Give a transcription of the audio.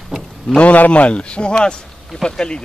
Ну, нормально все. Фугас и подкалибер.